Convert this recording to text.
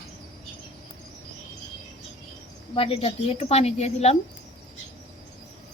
বাটিটা ধুয়ে একটু পানি দিয়ে দিলাম।